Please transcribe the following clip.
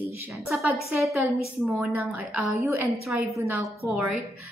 Sa pag-settle mismo ng UN Tribunal Court.